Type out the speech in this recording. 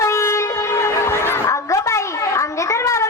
होईल. अगं बाई, आमचे तर बाबा.